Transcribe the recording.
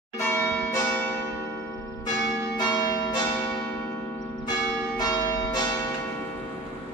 (no speech)